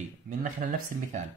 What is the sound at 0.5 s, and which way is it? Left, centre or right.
Speech, right.